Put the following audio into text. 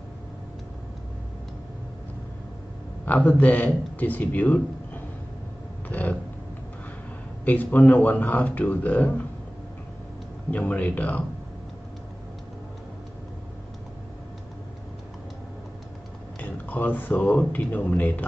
After that, distribute the exponent 1/2 to the numerator and also denominator.